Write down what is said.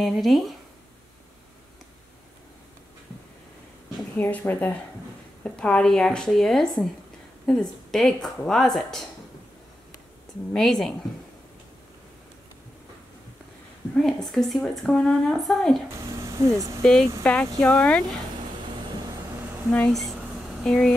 Vanity. And here's where the potty actually is, and look at this big closet. It's amazing. All right, let's go see what's going on outside. Look at this big backyard. Nice area.